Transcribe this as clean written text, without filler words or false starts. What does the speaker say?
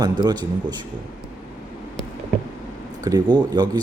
만들어지는 곳이고, 그리고 여기.